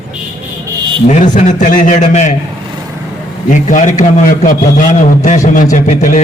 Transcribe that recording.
నిరసన తెలియజేయడమే ఈ కార్యక్రమం యొక్క ప్రధాన ఉద్దేశం అని చెప్పి.